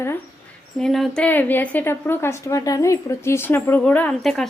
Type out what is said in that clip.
నేనైతే వేసేటప్పుడు కష్టపడ్డాను, ఇప్పుడు తీసినప్పుడు కూడా అంతే కష్టం.